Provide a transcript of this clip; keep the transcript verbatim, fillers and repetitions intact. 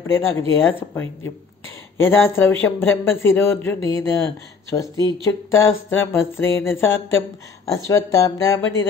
నాకు జయాసమైంది. యథా శ్రౌషం బ్రహ్మ శిరోర్జునేన స్వస్తి చుక్తాస్త్రమస్త్రేణ శాంతం అశ్వత్థాం నామ.